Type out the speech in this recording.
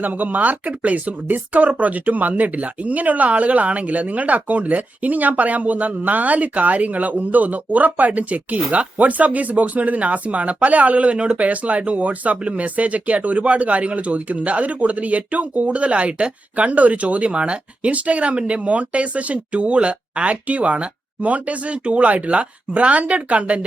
നമുക്ക് market പ്ലേസും discover പ്രോജക്റ്റും വന്നിട്ടില്ല. ഇങ്ങനെയുള്ള ആളുകളാണെങ്കിൽ നിങ്ങളുടെ അക്കൗണ്ടിൽ ഇനി ഞാൻ പറയാൻ പോകുന്ന 4 കാര്യങ്ങൾ ഉണ്ടോ എന്ന് ഉറപ്പായിട്ടും ചെക്ക് ചെയ്യുക. WhatsApp guys box വേണ്ടത് നാസിമാണ്. പല ആളുകളും എന്നോട് പേഴ്സണലായിട്ടും വാട്സാപ്പിലും മെസ്സേജ് ഒക്കെ ആയിട്ട് ഒരുപാട് കാര്യങ്ങൾ ചോദിക്കുന്നുണ്ട്. അതിൽ കൂടുതൽ ഏറ്റവും കൂടുതലായിട്ട് കണ്ട ഒരു ചോദ്യമാണ്, ഇൻസ്റ്റാഗ്രാമിന്റെ monetisation tool active ആണ്, മോണിറ്റൈസേഷൻ ടൂൾ ആയിട്ടുള്ള ബ്രാൻഡഡ് കണ്ടന്റ്.